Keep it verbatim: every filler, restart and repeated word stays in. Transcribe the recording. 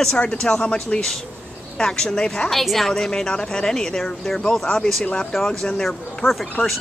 It's hard to tell how much leash action they've had. Exactly. You know, they may not have had any. They're they're both obviously lap dogs, and they're perfect person.